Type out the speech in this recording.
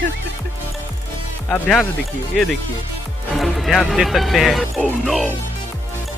आप ध्यान से देखिए, ये देखिए, आप ध्यान से देख सकते हैं। Oh no!